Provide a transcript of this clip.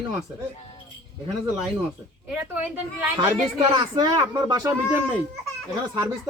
আছে, এখানে যে লাইনও আছে, এরা তো ওই লাইন সার্ভিস তার আছে, আপনার বাসায় মিটার নেই, এখানে সার্ভিস।